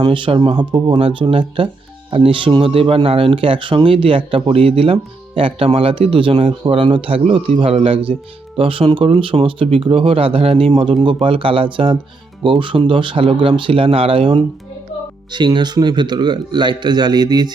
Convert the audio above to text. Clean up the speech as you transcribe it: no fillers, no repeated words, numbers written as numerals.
ধামেশ্বর মহাপ্রভু ওনার জন্য একটা, আর নৃসিংহদেব আর নারায়ণকে একসঙ্গেই দিয়ে একটা পরিয়ে দিলাম। একটা মালাতেই দুজনের পরানো থাকলে অতি ভালো লাগছে। দর্শন করুন সমস্ত বিগ্রহ, রাধারানী, মদন গোপাল, কালাচাঁদ, গৌরসুন্দর, শালগ্রাম শিলা, নারায়ণ। সিংহাসনের ভেতর লাইটটা জ্বালিয়ে দিয়েছি।